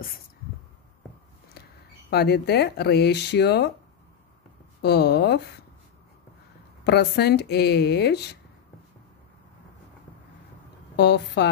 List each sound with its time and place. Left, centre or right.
2.0 s speech: left
4.8 s speech: left
6.8 s speech: left
11.0 s speech: left